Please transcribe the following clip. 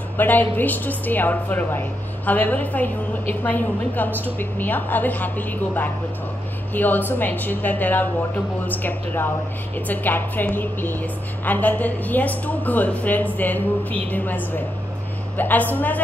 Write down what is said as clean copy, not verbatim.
But I wish to stay out for a while. However, if my human comes to pick me up, I will happily go back with her. He also mentioned that there are water bowls kept around, it's a cat-friendly place, and that he has two girlfriends there who feed him as well. But as soon as